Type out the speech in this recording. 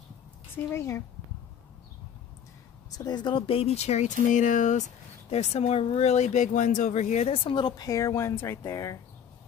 See right here. So there's little baby cherry tomatoes. There's some more really big ones over here. There's some little pear ones right there.